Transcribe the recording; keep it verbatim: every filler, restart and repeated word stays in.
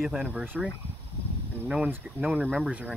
Anniversary, and no one's no one remembers her.